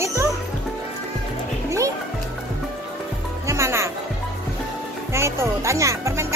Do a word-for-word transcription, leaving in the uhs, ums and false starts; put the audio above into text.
Itu? Ini? Yang mana? Yang itu, tanya permen.